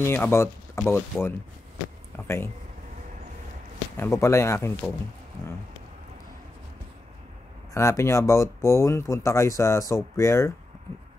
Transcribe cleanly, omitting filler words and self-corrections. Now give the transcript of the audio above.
Nyo yung about phone. Okay. Yan po pala yung aking phone. Hanapin nyo about phone, punta kayo sa software.